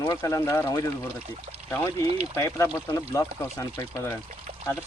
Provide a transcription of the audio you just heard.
ನೋಡ್ಕಲ್ಲಂದ ರವದಿ ಬರ್ತೈತಿ. ರವದಿ ಪೈಪ್ದಾಗ ಬತ್ತಂದ್ರೆ ಬ್ಲಾಕ್ ಆಕಾವ ಸಣ್ಣ ಪೈಪ್ ಅದ್ರ. ಅದ್ರ.